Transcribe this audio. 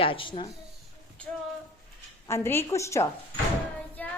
Вдячна. Що Андрійку, що? Я.